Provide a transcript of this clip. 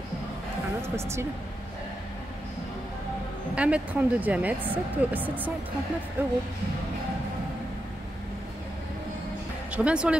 Un autre style. 1,30 m de diamètre, 739 €. Je reviens sur les